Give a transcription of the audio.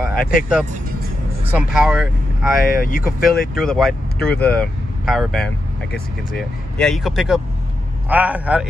I picked up some power. You could feel it through the power band. I guess you can see it. Yeah, you could pick up.